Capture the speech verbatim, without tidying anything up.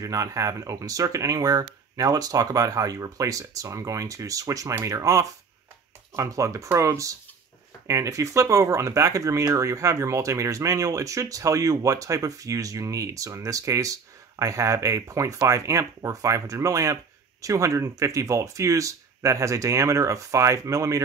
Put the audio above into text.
Do not have an open circuit anywhere. Now let's talk about how you replace it. So I'm going to switch my meter off, unplug the probes, and if you flip over on the back of your meter or you have your multimeter's manual, it should tell you what type of fuse you need. So in this case, I have a point five amp or five hundred milliamp, two hundred fifty volt fuse that has a diameter of five millimeters.